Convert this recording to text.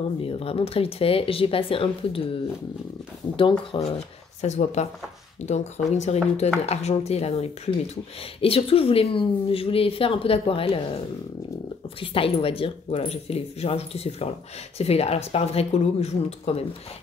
Mais vraiment très vite fait. J'ai passé un peu d'encre, ça se voit pas, d'encre Winsor & Newton argentée là dans les plumes et tout. Et surtout, je voulais faire un peu d'aquarelle, freestyle on va dire. Voilà, j'ai rajouté ces fleurs là, ces feuilles là. Alors c'est pas un vrai colo, mais je vous montre quand même.